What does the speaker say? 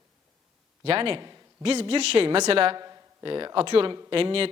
Yani biz bir şey mesela atıyorum emniyet.